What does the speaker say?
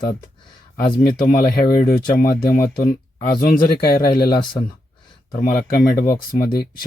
आज मी तुम्हाला ह्या व्हिडिओच्या माध्यमातून अजून जरी काय राहिलेलं असेल तर मला कमेंट बॉक्समध्ये.